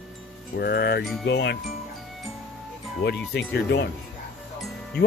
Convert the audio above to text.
Where are you going? What do you think you're doing? You